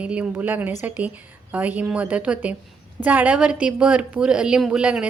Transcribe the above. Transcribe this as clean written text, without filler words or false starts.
लिंबू लागण्यासाठी ही मदत होते. झाडावरती भरपूर लिंबू लागण्यासाठी.